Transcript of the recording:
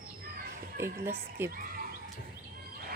এগুলা স্কিপ।